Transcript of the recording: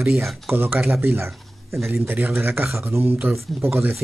Haría colocar la pila en el interior de la caja con un poco de